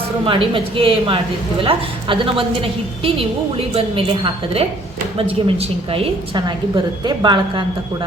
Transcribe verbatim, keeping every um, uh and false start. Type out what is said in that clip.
ಮೊಸರು ಮಾಡಿ ಮಜ್ಜಿಗೆ ಮಾಡಿರ್ತೀವಲ್ಲ, ಅದನ್ನು ಒಂದಿನ ಹಿಟ್ಟಿ ನೀವು ಹುಳಿ ಬಂದ ಮೇಲೆ ಹಾಕಿದ್ರೆ ಮಜ್ಜಿಗೆ ಮೆಣಸಿನ್ಕಾಯಿ ಚೆನ್ನಾಗಿ ಬರುತ್ತೆ. ಬಾಳಕ ಅಂತ ಕೂಡ.